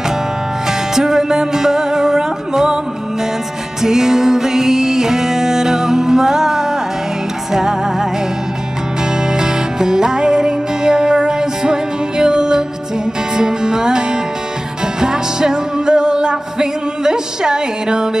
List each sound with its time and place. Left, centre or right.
0.7 s music: centre
3.8 s music: centre